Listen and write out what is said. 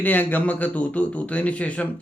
പിന്നെ ഞാൻ ഗമ്മൊക്കെ തൂത്തതിന് ശേഷം.